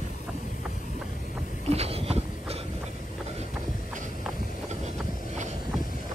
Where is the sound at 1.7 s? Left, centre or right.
Right.